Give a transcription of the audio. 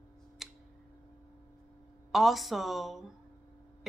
Also,